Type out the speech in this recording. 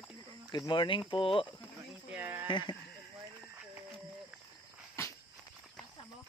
Good morning po. Good morning po.